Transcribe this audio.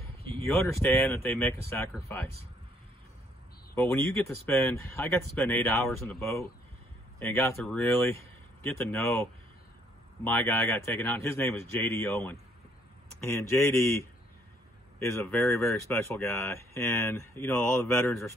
You understand that they make a sacrifice. But when you get to spend, I got to spend 8 hours in the boat and got to really get to know my guy got taken out. And his name was JD Owen. And JD is a very, very special guy. And, you know, all the veterans are